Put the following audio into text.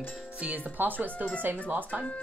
See, is the password still the same as last time?